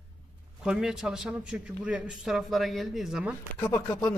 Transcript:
Koymaya çalışalım çünkü buraya üst taraflara geldiği zaman kapak kapanır.